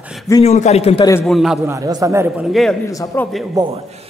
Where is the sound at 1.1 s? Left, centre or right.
Centre.